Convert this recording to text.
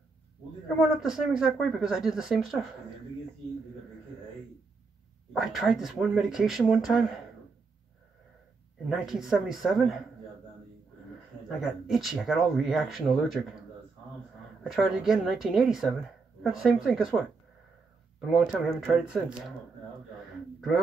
It went up the same exact way because I did the same stuff. I tried this one medication one time in 1977. I got itchy. I got all reaction allergic. I tried it again in 1987. Got the same thing. Guess what? Been a long time. I haven't tried it since.